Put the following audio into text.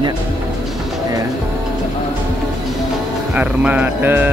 Ya. Armada.